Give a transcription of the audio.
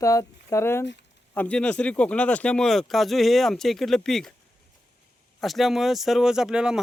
कारण आमची नर्सरी कोकणात असल्यामुळं काजू हे आमच्या इकडलं पीक असल्यामुळं सर्वच आपल्याला.